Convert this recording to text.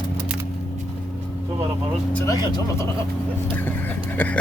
저 봐라, 바로 전화기가 절로 돌아가.